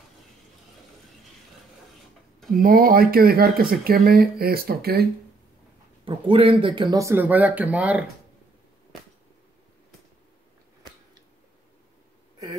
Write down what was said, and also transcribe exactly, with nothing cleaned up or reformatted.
No hay que dejar que se queme esto, ¿ok? Procuren de que no se les vaya a quemar.